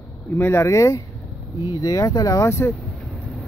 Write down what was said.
Y me largué y llegué hasta la base.